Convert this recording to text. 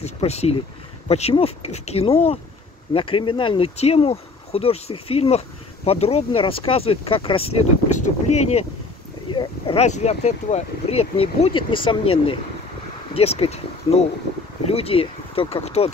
Спросили, почему в кино на криминальную тему в художественных фильмах подробно рассказывают, как расследуют преступление. Разве от этого вред не будет несомненный? Дескать, ну, люди, только кто.